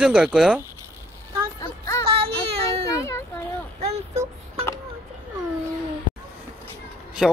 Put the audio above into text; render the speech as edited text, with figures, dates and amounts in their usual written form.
갈 거야? 나 속상해. 난 속상하잖아.